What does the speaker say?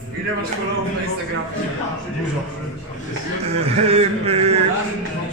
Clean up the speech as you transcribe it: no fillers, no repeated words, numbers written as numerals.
Ile masz followów na Instagramie? Dużo.